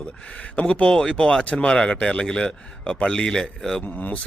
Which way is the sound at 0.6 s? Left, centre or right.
Left.